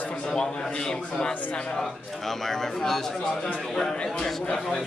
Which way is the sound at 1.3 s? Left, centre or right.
Left.